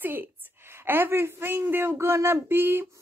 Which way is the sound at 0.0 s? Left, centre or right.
Right.